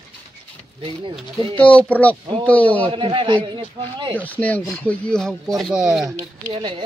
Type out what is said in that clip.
Kumto paralok, kumto pynkhuid doh sneng, pynkhuid ïa u ha por ba.